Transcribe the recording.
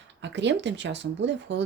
А крем тим часом буде в холодильнику.